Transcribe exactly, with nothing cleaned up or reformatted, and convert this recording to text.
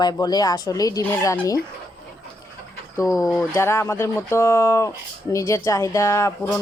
বলে আসলেই ডিমের রানী। তো যারা আমাদের মতো নিজের চাহিদা পূরণ।